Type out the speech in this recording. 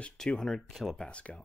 200 kilopascals.